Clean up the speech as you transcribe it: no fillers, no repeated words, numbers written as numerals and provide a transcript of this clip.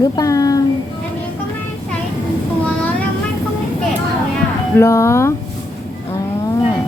หรือเปล่า อันนี้ก็ไม่ใช้ตัวแล้วแล้วมันก็ไม่เจ็บเลยอ่ะ เหรอ อ๋อ